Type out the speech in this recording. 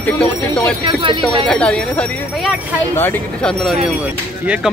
TikTok वाली light आ रही है ना सारी। भैया 28 लाइटिंग कितनी शानदार आ रही है। ये।